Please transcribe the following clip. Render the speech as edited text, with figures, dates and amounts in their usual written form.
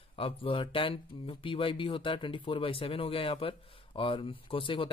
अब tan PYB होता है 24/7 हो गया यहाँ पर, और कोसेक होता।